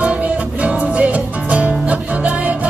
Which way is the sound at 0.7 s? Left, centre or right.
Right.